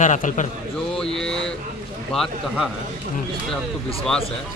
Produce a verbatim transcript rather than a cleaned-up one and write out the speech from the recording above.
धरातल पर? जो ये बात कहा है, इस पर हमको विश्वास है।